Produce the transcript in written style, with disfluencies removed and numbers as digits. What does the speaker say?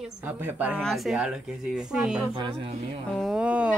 Ah, pues se parecen al diablo, es que sí, ve. Sí. Parecen a mí, Oh.